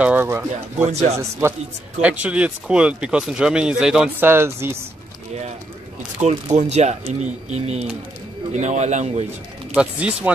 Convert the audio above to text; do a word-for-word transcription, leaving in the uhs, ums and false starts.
Nicaragua. Yeah, gonja. What is this? What? It's called, Actually, it's cool because in Germany they don't sell these. Yeah, it's called gonja in in in our language. But this one.